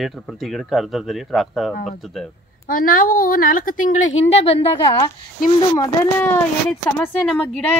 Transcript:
Litre ಪ್ರತಿ ಗಿಡಕ್ಕೆ ಅರ್ಧ ಅರ್ಧ ಲೀಟರ್ ಆಗ್ತಾ ಬರ್ತದೆ. ನಾವು 4 ತಿಂಗಳ ಹಿಂದೆ ಬಂದಾಗ ನಿಮ್ದು ಮೊದಲ ಹೇಳಿದ ಸಮಸ್ಯೆ ನಮ್ಮ ಗಿಡ.